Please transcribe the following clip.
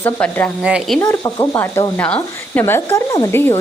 பண்றாங்க. இன்னொரு பக்கம் பார்த்தோம்னா நம்ம கருணா வந்து.